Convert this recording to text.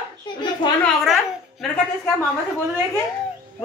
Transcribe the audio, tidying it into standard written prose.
मुझे फोन आ रहा है, मैंने कहा इसका मामा से बोल रहे कि।